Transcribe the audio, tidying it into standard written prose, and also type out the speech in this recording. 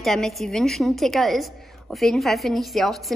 Damit sie Wünschen-Ticker ist. Auf jeden Fall finde ich sie auch ziemlich.